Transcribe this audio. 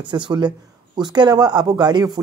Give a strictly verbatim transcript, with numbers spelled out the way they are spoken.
Successful है। उसके अलावा आपको गाड़ी में फुल।